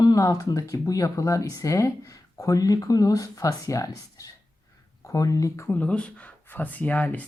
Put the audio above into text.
Bunun altındaki bu yapılar ise colliculus facialis'tir. Colliculus facialis.